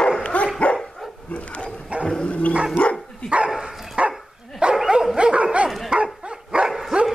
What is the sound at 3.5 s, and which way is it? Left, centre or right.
Dog, centre.